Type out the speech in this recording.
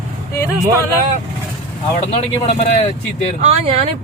ഏത് സ്ഥലം? അവിടെ നിന്ന് തുടങ്ങി ഇവിടം വരെ ചീത്തയായിരുന്നു. ആ, ഞാൻ.